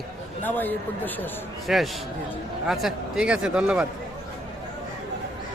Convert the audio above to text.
না ভাই, এই পর্যন্ত শেষ। শেষ। আচ্ছা, ঠিক আছে, ধন্যবাদ।